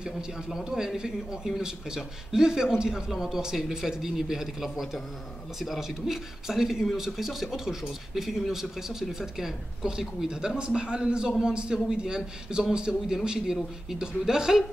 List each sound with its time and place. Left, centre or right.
0.0 s a man's voice: centre